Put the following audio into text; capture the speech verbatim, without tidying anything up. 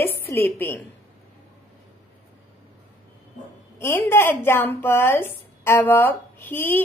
Sleeping. In the examples above, he.